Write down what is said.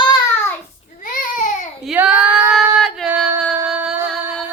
Başlıyorum.